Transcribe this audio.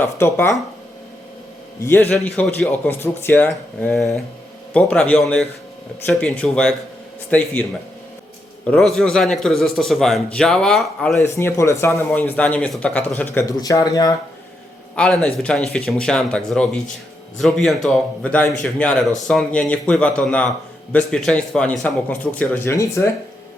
Wtopa, jeżeli chodzi o konstrukcję poprawionych przepięciówek z tej firmy. Rozwiązanie, które zastosowałem, działa, ale jest niepolecane. Moim zdaniem jest to taka troszeczkę druciarnia, ale najzwyczajniej w świecie musiałem tak zrobić. Zrobiłem to, wydaje mi się, w miarę rozsądnie. Nie wpływa to na bezpieczeństwo ani samą konstrukcję rozdzielnicy.